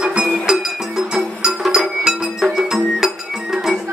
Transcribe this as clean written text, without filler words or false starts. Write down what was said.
(no speech)